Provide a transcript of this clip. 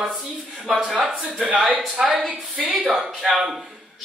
Massiv, Matratze dreiteilig, Federkern.